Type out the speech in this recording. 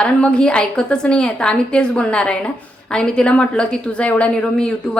कारण मग ही ऐकतच नाही आहे, तर आम्ही तेच बोलणार आहे ना. आणि मी तिला म्हटलं की तुझा एवढा निरोप मी यूट्यूब.